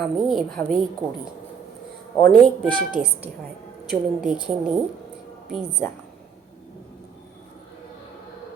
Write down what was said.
আমি এভাবেই করি, অনেক বেশি টেস্টি হয়। চলুন দেখে নিই পিৎজা।